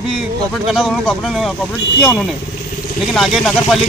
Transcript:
भी कोऑपरेट करना तो उन्होंने कोऑपरेट किया उन्होंने, लेकिन आगे नगर पालिका।